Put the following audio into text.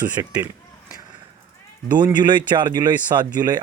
शकतील. 2 जुलै, 4 जुलै, 7 जुलै.